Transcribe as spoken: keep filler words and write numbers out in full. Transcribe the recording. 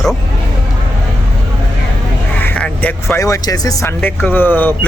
And deck five వచ్చేసి sun deck.